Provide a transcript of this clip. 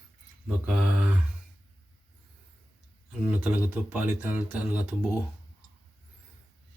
Baka ano na talaga to, palit na talaga to buo.